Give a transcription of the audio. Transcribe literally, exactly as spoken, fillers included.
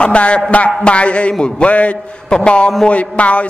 អត់ដែលដាក់បាយអីមួយវែក បបរមួយបោយ។